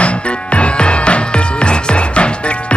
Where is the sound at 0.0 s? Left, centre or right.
Left.